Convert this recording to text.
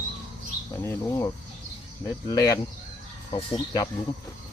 อันนี้ลุงก็เลยแล่นเข้าคุมจับลุง